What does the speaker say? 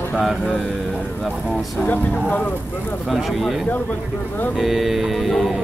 Par la France en fin juillet. Et